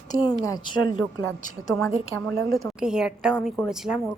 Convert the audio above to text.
Natural look লাগছিলো। তোমাদের কেমন লাগলো? তোমাকে হেয়ারটাও আমি করেছিলাম ওর।